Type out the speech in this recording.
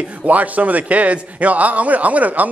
watch some of the kids. You know, I'm